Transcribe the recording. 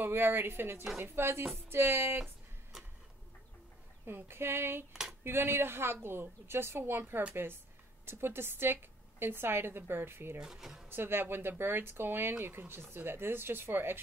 We already finished using Fuzzi Sticks. Okay, you're gonna need a hot glue just for one purpose, to put the stick inside of the bird feeder so that when the birds go in, you can just do that. This is just for